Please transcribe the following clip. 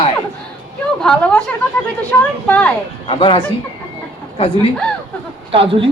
কেউ ভালোবাসার কথা কইতে শরম পায়। আবার হাসি। কাজুলি। কাজলি।